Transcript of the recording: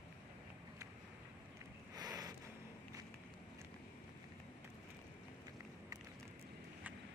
(no speech)